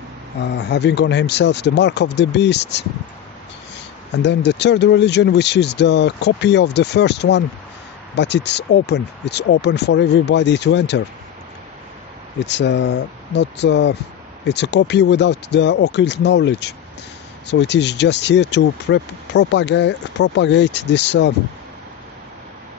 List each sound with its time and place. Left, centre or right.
0.4 s speech: left
4.1 s speech: left
12.4 s speech: left